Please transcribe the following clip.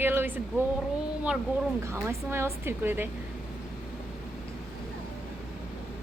গেল হইছে গরম আর গরম, ঘামায় সময় অস্থির করে দেয়।